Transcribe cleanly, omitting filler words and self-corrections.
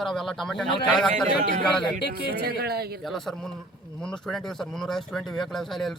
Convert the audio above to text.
ಅವೆಲ್ಲ ಟೊಮೆಟೊ ಹಣ್ಣು ಕೆಳಗೆ ಹಾಕ್ತಾರೆ ಸರ್ ತಿರ್ಗಾಡಲ್ಲಿ. ಎಲ್ಲ ಸರ್. 300 ಸ್ಟೂಡೆಂಟ್ ಇವೆ ಸರ್, 350 ಸ್ಟೂಡೆಂಟ್ ಇವೆ ಏಕಲವ್ಯ ಶಾಲೆಯಲ್ಲಿ.